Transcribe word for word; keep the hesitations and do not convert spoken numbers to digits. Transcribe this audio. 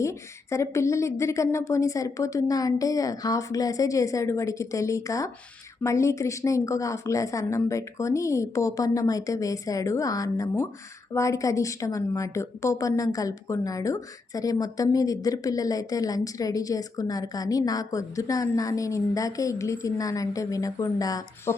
సరే పిల్లలు ఇద్దరికన్నా పోనీ సరిపోతుందా అంటే హాఫ్ గ్లాసే చేశాడు వాడికి తెలియక. మళ్ళీ కృష్ణ ఇంకొక హాఫ్ గ్లాస్ అన్నం పెట్టుకొని పోపన్నం అయితే వేశాడు. ఆ అన్నము వాడికి అది ఇష్టం అన్నమాట, పోపన్నం కలుపుకున్నాడు. సరే మొత్తం మీద ఇద్దరు పిల్లలు అయితే లంచ్ రెడీ చేసుకున్నారు. కానీ నాకు వద్దు నాన్న, నేను ఇందాకే ఇడ్లీ తిన్నానంటే వినకుండా.